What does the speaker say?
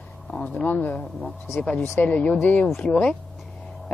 On se demande si c'est pas du sel iodé ou fluoré.